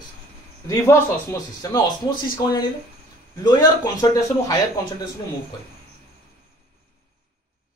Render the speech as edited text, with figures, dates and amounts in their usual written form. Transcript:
Reverse ଅସ୍ମୋସିସ୍। ଆମେ ଅସ୍ମୋସିସ୍ କ'ଣ ଜାଣିଲେ? Lower concentration higher concentration move କରିବ।